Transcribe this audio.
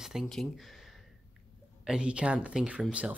Thinking, and he can't think for himself.